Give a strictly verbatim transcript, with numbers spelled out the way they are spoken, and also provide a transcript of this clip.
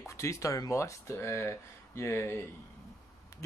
Écouter, c'est un must. Euh, il y a- il